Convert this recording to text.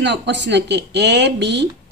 Question നോക്കിയേ, A B.